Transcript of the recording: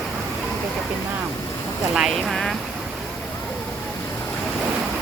มันก็จะเป็นน้ำมันจะไหลมา